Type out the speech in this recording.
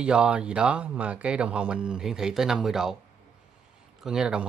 Do gì đó mà cái đồng hồ mình hiển thị tới 50 độ, có nghĩa là đồng.